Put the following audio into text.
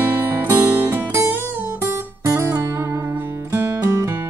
(no speech)